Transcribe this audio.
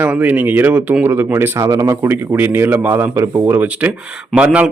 வந்து நீங்கள் இரவு தூங்குறதுக்கு முன்னாடி சாதாரணமாக குடிக்கக்கூடிய நீரில் பாதாம் பருப்பு ஊற வச்சுட்டு மறுநாள்.